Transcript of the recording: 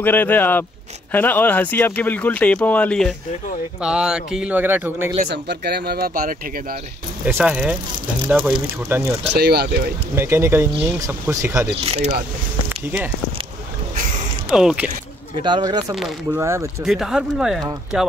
रहे थे आप, है ना? और हंसी आपकी बिल्कुल टेपों वाली है। देखो एक हाँ, कील वगैरह ठोकने के लिए संपर्क करें, हमारे पास पारस ठेकेदार है। ऐसा है, धंधा कोई भी छोटा नहीं होता। सही बात है भाई। मैकेनिकल इंजीनियरिंग सब कुछ सिखा देती है। सही बात है। ठीक है। ओके। गिटार वगैरह सब बुलवाया बच्चों से। गिटार बुलवाया है? हाँ। क्या?